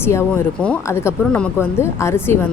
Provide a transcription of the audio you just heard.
ஈஸியாகவும் இருக்கும். அதுக்கப்புறம் நமக்கு வந்து அரிசி வந்து.